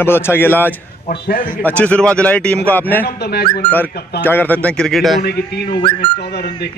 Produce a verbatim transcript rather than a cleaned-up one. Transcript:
बहुत अच्छा खेला आज, अच्छी शुरुआत दिलाई टीम को आपने, पर क्या कर सकते हैं, क्रिकेट है। तीन ओवर में चौदह रन।